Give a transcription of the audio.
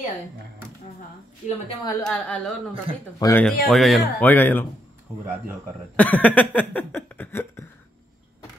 Ajá. Y lo metemos al horno un ratito. Oiga, hielo, oiga, hielo, oiga, hielo. Gratis o carreta.